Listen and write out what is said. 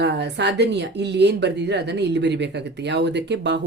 ಸಾಧನೀಯ ಇಲ್ಲಿ ಏನು ಬರೆದಿದ್ರೆ ಅದನ್ನು ಇಲ್ಲಿ ಬರಿಬೇಕಾಗುತ್ತೆ. ಯಾವುದಕ್ಕೆ? ಬಾಹು.